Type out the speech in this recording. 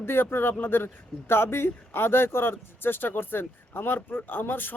দিয়ে আপনারা আপনাদের দাবি আদায় করার চেষ্টা করছেন। আমার আমার।